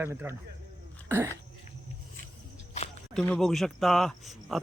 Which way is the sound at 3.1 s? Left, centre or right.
Centre.